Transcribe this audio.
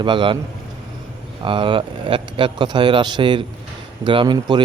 বাগান। আর এক কথায় রাজশাহীর গ্রামীণ।